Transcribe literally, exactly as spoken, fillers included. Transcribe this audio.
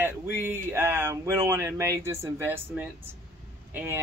We um, went on and made this investment, and